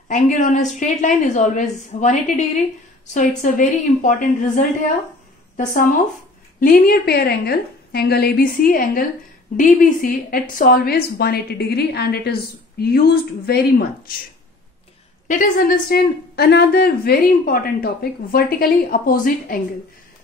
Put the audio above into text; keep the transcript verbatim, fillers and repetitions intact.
Angle on a straight line is always one eighty degree. So it's a very important result here. The sum of linear pair angle, angle A B C, angle D B C, it's always one eighty degree and it is used very much. Let us understand another very important topic, vertically opposite angle.